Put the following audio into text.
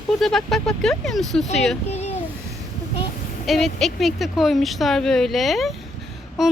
Burada bak bak bak, görmüyor musun suyu? Evet, görüyorum. Evet, ekmek de koymuşlar böyle.